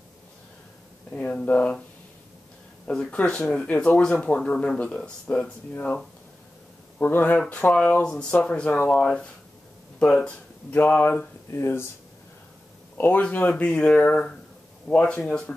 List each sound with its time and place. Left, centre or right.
1.1 s speech: centre
2.9 s speech: centre
10.7 s speech: left
12.9 s speech: left
13.7 s speech: centre